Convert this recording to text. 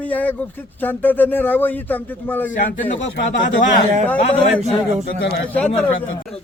या गोष्टीत शांततेने राहावं हीच आमची तुम्हाला विनंती आहे. शांत नको, बाद व्हा, बाद व्हा. शांत राहा.